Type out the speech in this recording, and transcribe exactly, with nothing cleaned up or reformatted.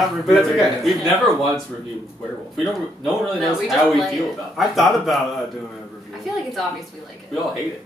But that's okay. We've never once reviewed Werewolf. We don't. No one really knows No, we just play how we feel it. about it. I thought about uh, doing a review. I feel like it's obvious we like it. We all hate it.